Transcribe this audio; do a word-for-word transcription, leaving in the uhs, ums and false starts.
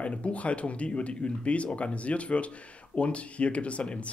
Eine Buchhaltung, die über die Ü N Bs organisiert wird. Und hier gibt es dann eben